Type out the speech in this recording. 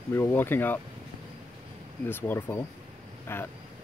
We were walking up this waterfall at